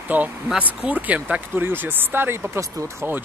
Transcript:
To naskórkiem, tak, który już jest stary i po prostu odchodzi.